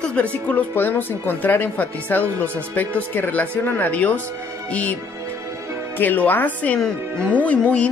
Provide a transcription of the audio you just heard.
Estos versículos podemos encontrar enfatizados los aspectos que relacionan a Dios y que lo hacen muy, muy